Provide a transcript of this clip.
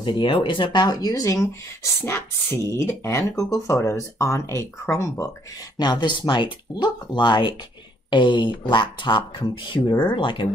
Video is about using Snapseed and Google Photos on a Chromebook. Now, this might look like a laptop computer, like a